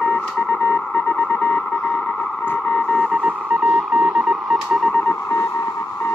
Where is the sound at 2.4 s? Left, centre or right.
Left.